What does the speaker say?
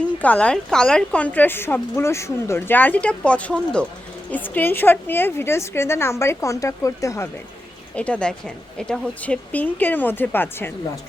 Colour colour contrast সবগুলো সুন্দর। যার যেটা পছন্দ স্ক্রিনশট নিয়ে ভিডিও স্ক্রিনে নাম্বারে কন্ট্যাক্ট করতে হবে। এটা দেখেন, এটা হচ্ছে পিঙ্কের মধ্যে পাচ্ছেন। লাস্ট।